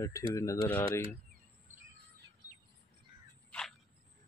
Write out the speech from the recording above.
बैठी हुई नज़र आ रही है।